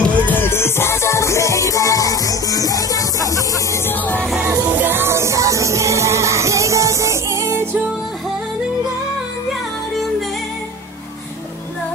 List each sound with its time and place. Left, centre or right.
0.1 s music: left
3.8 s music: left
4.7 s music: right